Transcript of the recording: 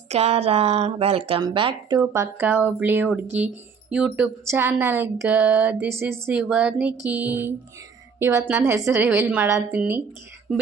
ನಮಸ್ಕಾರ, welcome back to ಪಕ್ಕಾ ಹುಬ್ಳಿ ಹುಡುಗಿ ಯೂಟ್ಯೂಬ್ ಚಾನಲ್ಗೆ. This is your Nikki. ಇವತ್ತು ನನ್ನ ಹೆಸರು ರಿವೀಲ್ ಮಾಡತ್ತೀನಿ.